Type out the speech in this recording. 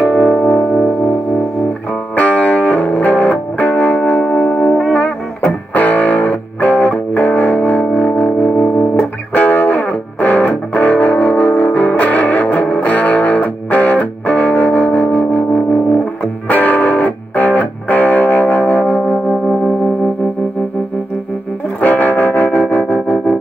(no speech)